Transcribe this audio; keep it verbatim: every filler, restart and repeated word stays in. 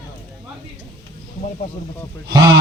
हा.